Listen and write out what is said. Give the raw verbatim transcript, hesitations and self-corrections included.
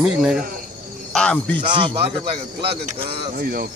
Me, nigga. I'm B G, nigga. Nah, but I look like a clucker, cuz. No, you don't.